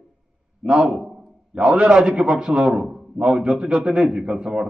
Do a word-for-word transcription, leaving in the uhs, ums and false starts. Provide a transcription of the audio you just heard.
ನಾವು ಯಾವುದೇ ರಾಜಕೀಯ ಪಕ್ಷದವರು ನಾವು ಜೊತೆ ಜೊತೆಲೇ ಇದ್ದೀವಿ ಕೆಲಸ ಮಾಡ್ತಾ.